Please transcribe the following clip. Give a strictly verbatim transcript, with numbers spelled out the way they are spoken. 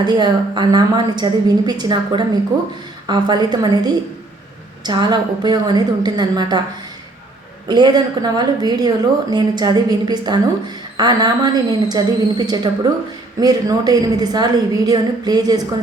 అది ఆ నామాన్ని చదివి వినిపించినా కూడా మీకు ఆ ఫలితం అనేది చాలా ఉపయోగం అనేది ఉంటుందన్నమాట. లేదనుకున్న వాళ్ళు వీడియోలో నేను చదివి వినిపిస్తాను. ఆ నామాన్ని నేను చదివి వినిపించేటప్పుడు మీరు నూట ఎనిమిది సార్లు ఈ వీడియోని ప్లే చేసుకొని.